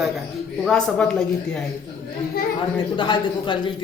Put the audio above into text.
काय उगा असा बदला घेते आहे. अरे, कुठं हळदी कुकाला गेलती.